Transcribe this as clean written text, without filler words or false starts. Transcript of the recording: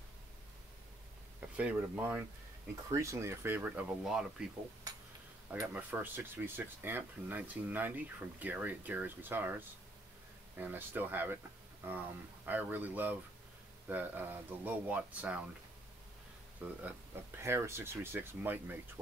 A favorite of mine, increasingly a favorite of a lot of people. I got my first 6v6 amp in 1990 from Gary at Gary's Guitars, and I still have it. I really love the low watt sound. A pair of 6v6 might make